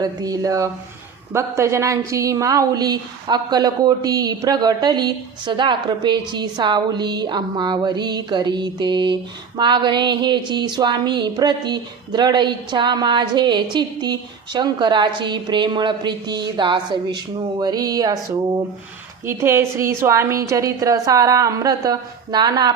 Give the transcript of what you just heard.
करतील. भक्तजनांची माऊली अक्कलकोटी प्रगटली, सदा कृपेची सावली आम्हावरी करीते. मागणे हेची स्वामी प्रती, दृढ इच्छा माझे चित्ती, शंकराची प्रेमळ प्रीती दास विष्णूवरी असो. इथे श्री स्वामी चरित्र सारामृत नाना.